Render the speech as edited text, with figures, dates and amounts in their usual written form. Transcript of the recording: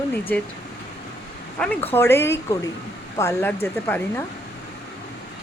নিজের আমি ঘরেই করি, পার্লার যেতে পারি না।